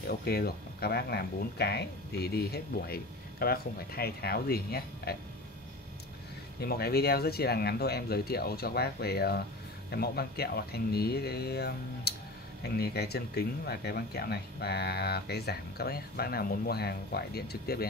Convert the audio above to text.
Thì ok rồi, các bác làm 4 cái thì đi hết buổi, các bác không phải thay tháo gì nhé. Đấy. Thì một cái video rất chi là ngắn thôi, em giới thiệu cho các bác về cái mẫu băng kẹo và thanh lý cái chân kính và cái băng kẹo này và cái giảm các bác nhé. Bác nào muốn mua hàng gọi điện trực tiếp đến.